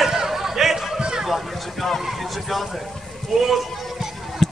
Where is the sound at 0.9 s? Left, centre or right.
Right.